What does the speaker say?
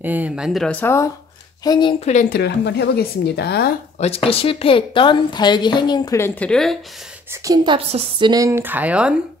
만들어서 hanging plant를 한번 해보겠습니다. 어저께 실패했던 다육이 hanging plant를 스킨답서스는 과연